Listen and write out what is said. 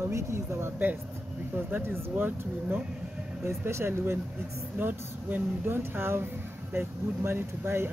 Wiki is our best because that is what we know, especially when it's not, when you don't have like good money to buy.